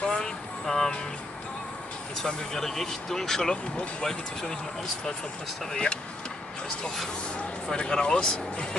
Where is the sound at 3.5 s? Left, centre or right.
Left.